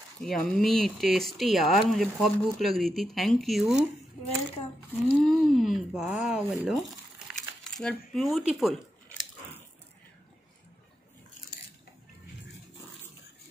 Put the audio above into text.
Yummy tasty यार, मुझे बहुत भूख लग रही थी। Thank you. Welcome. वाह hello, you are beautiful.